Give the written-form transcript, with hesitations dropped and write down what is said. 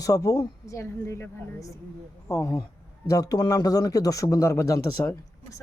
আপু? জি আলহামদুলিল্লাহ ভালো আছি। ও যাক, তোমার নামটা জানো কি দর্শক বন্ধু আরেকবার জানতে চায়।